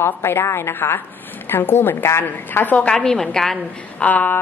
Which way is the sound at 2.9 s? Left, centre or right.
Centre.